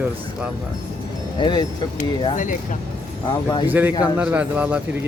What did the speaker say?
Vallahi. Evet, çok iyi ya. Güzel ekran. Güzel Vallahi iyi ki gelmişiz. ekranlar verdi vallahi Frigi.